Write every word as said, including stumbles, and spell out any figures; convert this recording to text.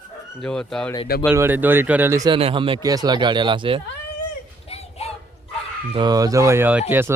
જુઓ તો આવડે ડબલ વડે દોરી કરેલી છે ને અમે કેસ લગાડેલા છે. તો જુઓ હવે કેસ.